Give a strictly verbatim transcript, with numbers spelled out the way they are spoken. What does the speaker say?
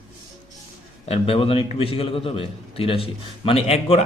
এর ব্যবধান একটু বেশি গেলে কত হবে? তিরাশি। মানে এক গড়।